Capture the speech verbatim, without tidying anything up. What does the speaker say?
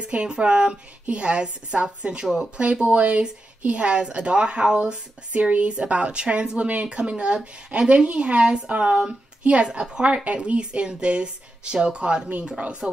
Came from. He has South Central Playboys. He has a Dollhouse series about trans women coming up. And then he has um he has a part at least in this show called Mean Girls. So.